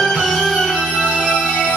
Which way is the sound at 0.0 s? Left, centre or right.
Centre.